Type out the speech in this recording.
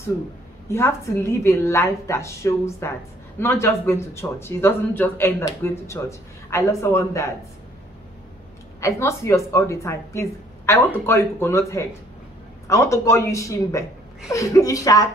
You have to live a life that shows that, not just going to church. It doesn't just end at going to church. I love someone that it's not serious all the time. Please, I want to call you coconut head. I want to call you Shimbe. Isha.